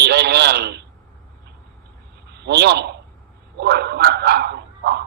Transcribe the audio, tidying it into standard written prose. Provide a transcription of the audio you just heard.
ได้เงิน โยม โอ้ย ประมาณ 3 ทุ่ม 2